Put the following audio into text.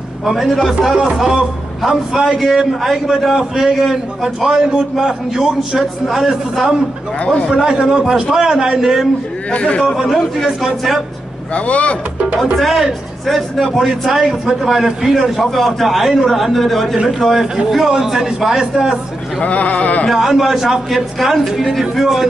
Am Ende läuft es daraus rauf, Hanf freigeben, Eigenbedarf regeln, Kontrollen gut machen, Jugend schützen, alles zusammen und vielleicht auch noch ein paar Steuern einnehmen. Das ist doch ein vernünftiges Konzept. Bravo! Und selbst in der Polizei gibt es mittlerweile viele, und ich hoffe auch der ein oder andere, der heute hier mitläuft, die für uns sind, ich weiß das. In der Anwaltschaft gibt es ganz viele, die für uns